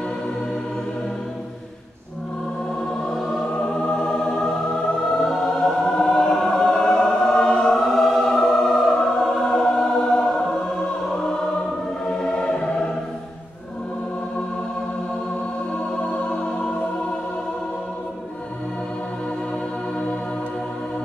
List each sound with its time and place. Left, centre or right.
3.1 s music: centre
5.2 s choir: centre
7.8 s music: centre
12.1 s music: centre
16.0 s music: left